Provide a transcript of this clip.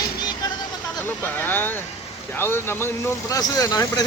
ಅಲ್ಲಪ್ಪ, ಯಾವ್ದು ನಮಗೆ ಇನ್ನೊಂದು ಪಟಾಸು ನಾವೇ ಪಟಾಸು.